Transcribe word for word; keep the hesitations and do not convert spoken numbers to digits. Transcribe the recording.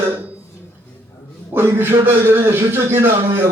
ওই বিষয়টা এখানে এসেছে কিনা আমি।